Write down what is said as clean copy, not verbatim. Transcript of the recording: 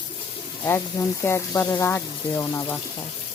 একজনকে একবারে রাখবেও না বাসায়।